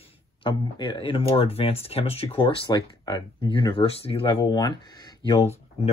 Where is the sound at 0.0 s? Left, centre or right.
Left.